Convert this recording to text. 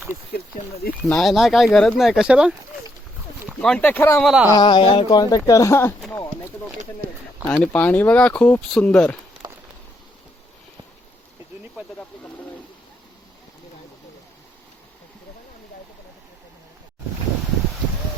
Description मध्ये. नाही नाही, काय गरज नाही, कशाला? कॉन्टॅक्ट करा आम्हाला. हा, कॉन्टॅक्ट करा. आणि पाणी बघा, खूप सुंदर. जुनी पद्धत आपली कपडे.